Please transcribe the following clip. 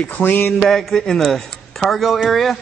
Clean back in the cargo area.